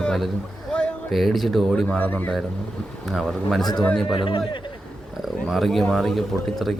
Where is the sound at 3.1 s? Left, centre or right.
Centre.